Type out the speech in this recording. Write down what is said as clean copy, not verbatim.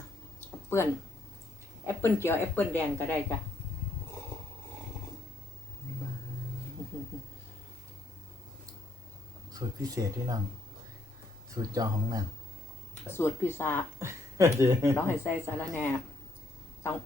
แอปเปิลแอปเปิลเขียวแอปเปิลแดงก็ได้จ้ะ สูตรพิเศษที่น้อง สูตรจอของนาง สูตรพิซซ่า เราให้ใส่สาระแหน่ต้อง